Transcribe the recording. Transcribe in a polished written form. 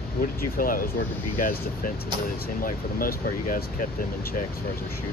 What did you feel like was working for you guys defensively? It seemed like for the most part you guys kept them in check as far as their shooting.